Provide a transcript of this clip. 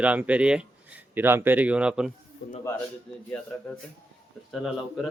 रामपेरी आहे. ही रामपेरी घेऊन आपण पूर्ण 12 ज्योतिर्लिंगची यात्रा करतो. तर चला लवकरच.